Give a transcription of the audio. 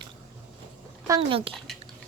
빵 여기.